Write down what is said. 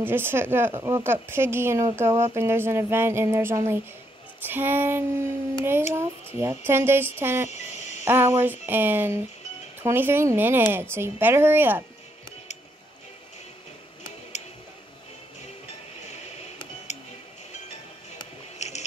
Just look up Piggy and it'll go up, and there's an event, and there's only 10 days left. Yeah, 10 days, 10 hours, and 23 minutes. So you better hurry up.